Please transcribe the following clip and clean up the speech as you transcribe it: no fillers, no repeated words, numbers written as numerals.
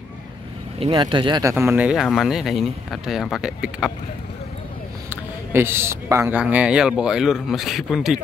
Ini ada ya, ada temennya aman ya. Nah, ini ada yang pakai pick up. Wis panggah ngeyel pokoknya lur, meskipun di